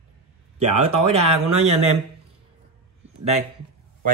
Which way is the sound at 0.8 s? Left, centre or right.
Centre.